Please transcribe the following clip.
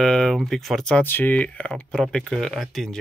un pic forțat și aproape că atinge.